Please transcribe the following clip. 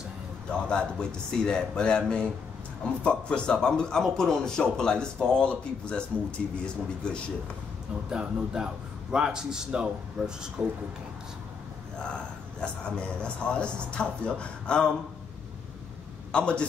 Y'all got to wait to see that. But I mean, I'm gonna fuck Chris up. I'm gonna put on the show. But like, this is for all the peoples at Smooth TV. It's gonna be good shit. No doubt, no doubt. Roxy Snow versus Coco Cakes. That's hard. This is tough, yo. I'm gonna just